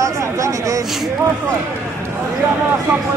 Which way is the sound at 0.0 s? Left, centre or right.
Right.